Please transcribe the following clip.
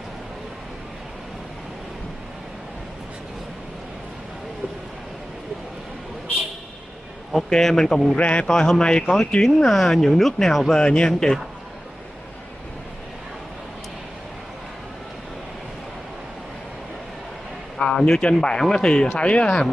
Ok, mình cùng ra coi hôm nay có chuyến những nước nào về nha anh chị. Như trên bảng thì thấy Hàn.